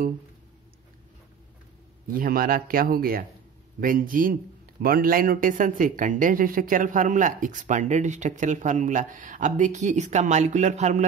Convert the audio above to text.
ये हमारा क्या हो गया, benzene. Bond line notation से condensed structural formula, expanded structural formula. अब देखिए इसका मॉलिक्यूलर फार्मूला।